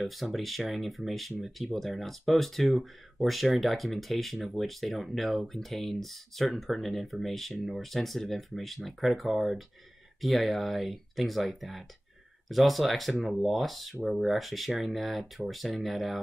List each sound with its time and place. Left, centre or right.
0.0 s speech: centre